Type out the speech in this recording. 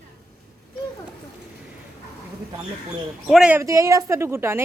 পড়ে যাবে, তুই এই রাস্তাটুকু টান।